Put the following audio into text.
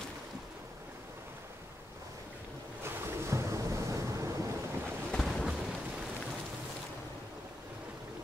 (no speech)